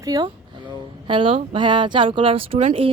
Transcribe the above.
প্রিয়। Hello. Hello ভাইয়া, চারুকলার student. এই।